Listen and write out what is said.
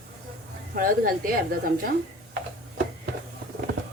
हळद घालते अर्धा चमचा.